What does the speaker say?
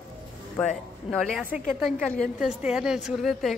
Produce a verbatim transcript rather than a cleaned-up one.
But no le hace que tan caliente esté en el sur de Texas.